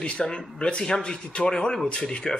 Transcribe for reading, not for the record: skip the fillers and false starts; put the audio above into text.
Dich dann plötzlich haben sich die Tore Hollywoods für dich geöffnet.